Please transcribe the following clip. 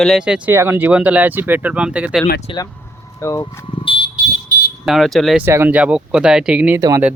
চলে এসেছি, এখন জীবনতলায় আছি, পেট্রোল পাম্প থেকে তেল মারছিলাম। তো আমরা চলে এসেছি, এখন যাবো কোথায় ঠিক নেই, তোমাদের।